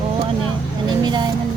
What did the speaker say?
โอ้ อันนี้ไม่ได้มัน